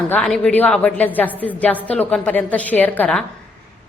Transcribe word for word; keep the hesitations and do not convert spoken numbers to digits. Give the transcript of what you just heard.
आणि व्हिडिओ आवडल्यास जास्तीत जास्त लोकांपर्यंत शेअर करा.